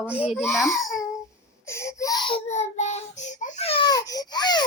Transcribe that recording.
লবণ দিয়ে দিলাম।